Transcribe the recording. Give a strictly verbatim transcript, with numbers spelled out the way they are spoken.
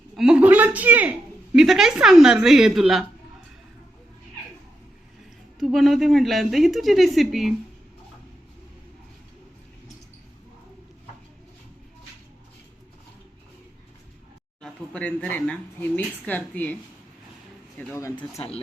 मग कोणाची आहे? मी तर काहीच सांगणार नाही आहे तुला. तू बनवते म्हटल्यानंतर ही तुझी रेसिपी. तोपर्यंत आहे ना हे मिक्स करते. हे दोघांचं चाललंय.